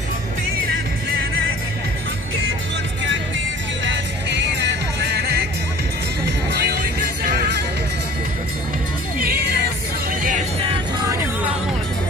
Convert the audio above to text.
Véletlenek, a képkockák nélküled életlenek. Molyolj közel, érezd, hogy érted vagyok.